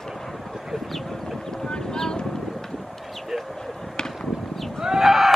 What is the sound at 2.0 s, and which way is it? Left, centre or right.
Vehicle, left.